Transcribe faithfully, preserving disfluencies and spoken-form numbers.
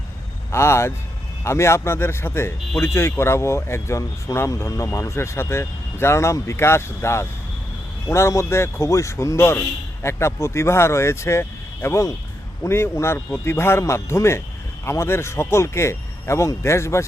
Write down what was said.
আজ আমি আপনাদের সাথে পরিচয় করাবো একজন সুনামধন্য মানুষের সাথে, যার নাম বিকাশ দাস। ওনার মধ্যে খুবই সুন্দর একটা প্রতিভা রয়েছে এবং উনি ওনার প্রতিভার মাধ্যমে আমাদের সকলকে এবং দেশবাসী।